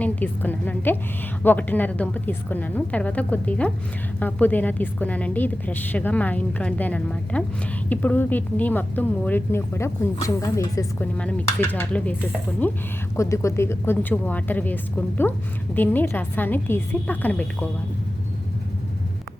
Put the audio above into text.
నేను తీసుకున్నాను. అంటే 1.5 దుంప తీసుకున్నాను. తర్వాత కొద్దిగా పుదీనా తీసుకున్నానండి. ఇది ఫ్రెష్గా మా ఇంట్లోదేనమాట. ఇప్పుడు వీటిని మొత్తం మూడింటిని కూడా కొంచెంగా వేసేసుకొని మనం మిక్సీ జార్లో వేసేసుకొని కొద్ది కొద్దిగా కొంచెం వాటర్ వేసుకుంటూ దీన్ని రసాన్ని తీసి పక్కన పెట్టుకోవాలి.